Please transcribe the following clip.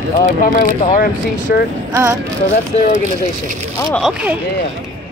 Comrade with the RMC shirt. So that's their organization. Oh, okay. Yeah.